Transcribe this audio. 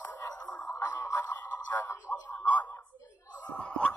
Есть. Они не такие идеально вкусные, но они очень.